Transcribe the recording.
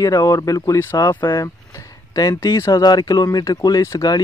और बिल्कुल ही साफ़ है। 33,000 किलोमीटर कुल इस गाड़ी।